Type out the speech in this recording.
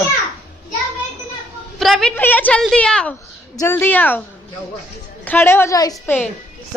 प्रवीण भैया जल्दी आओ, जल्दी आओ, खड़े हो जाओ इस पे।